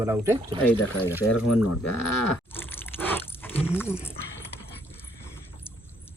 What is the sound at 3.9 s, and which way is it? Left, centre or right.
Speech, centre.